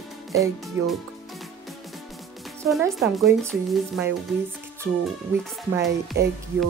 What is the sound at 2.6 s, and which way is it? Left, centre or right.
Speech, centre.